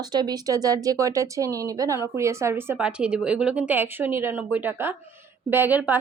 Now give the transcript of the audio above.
10টা 20টা যার যে কয়টা ইচ্ছে নিয়ে নেবেন, আমরা কুরিয়ার সার্ভিসে পাঠিয়ে দেবো। এগুলো কিন্তু 199 টাকা। ব্যাগের।